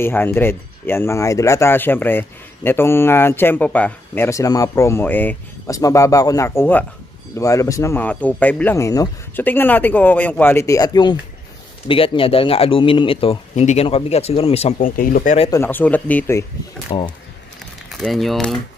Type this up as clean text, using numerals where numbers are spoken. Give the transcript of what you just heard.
300. Yan mga idol. At syempre, netong tiyempo pa, meron silang mga promo, eh, mas mababa ako nakuha. Lumalabas na mga 2.5 lang eh, no? So tignan natin kung okay yung quality at yung bigat niya, dahil nga aluminum ito, hindi ganun kabigat. Siguro may 10 kilo. Pero ito, nakasulat dito eh. Oh. Yan yung